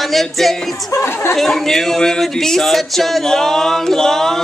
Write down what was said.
A date. Who knew it would be such a long, long